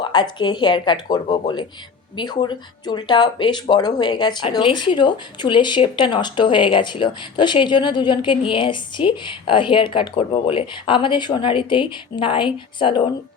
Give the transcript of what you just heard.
আজকে hair cut করব বলে। বিহুর চুলটা বেশ বড় হয়ে গেছিলো, গ্লেসিরও চুলের শেপটা নষ্ট হয়ে গেছিলো, তো সেই জন্য দুজনকে নিয়ে এসেছি হেয়ার কাট করব বলে। আমাদের সোনারিতেই নাই সালন।